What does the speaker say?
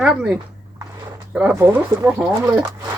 ครับนี่ กระดาษผมรู้สึกว่าหอมเลย